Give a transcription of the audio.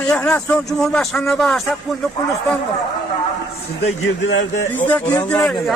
Enflasyon Cumhurbaşkanı'na bağırsak günlük gülistanlık. Sizde girdilerde Bizde girdiler.